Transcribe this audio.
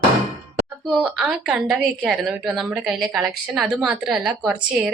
അപ്പോൾ ആ കണ്ടവയൊക്കെ ആയിരുന്നു കേട്ടോ നമ്മുടെ കയ്യിലെ കളക്ഷൻ. അത് മാത്രമല്ല കുറച്ചേറെ.